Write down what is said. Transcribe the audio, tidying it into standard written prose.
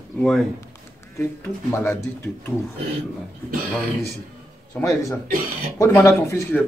Oui. Que toute maladie te trouve. On va venir ici. C'est moi qui ai dit ça. Faut demander à ton fils qu'il est.